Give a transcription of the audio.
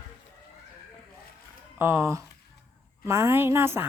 ไม้หน้าสาม